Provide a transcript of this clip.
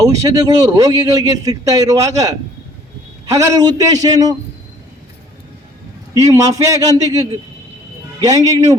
ಔಷಧಿಗಳು ರೋಗಿಗಳಿಗೆ ಸಿಗ್ತಾ ಇರುವಾಗ ಹಾಗಾದ್ರೆ ಉದ್ದೇಶ ಏನು? ಈ ಮಾಫಿಯಾ ಗಾಂಧಿ ಗ್ಯಾಂಗಿಗೆ ನೀವು.